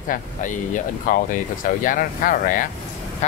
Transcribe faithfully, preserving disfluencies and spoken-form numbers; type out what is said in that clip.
Ha. Tại vì in khồ thì thực sự giá nó khá là rẻ, khá.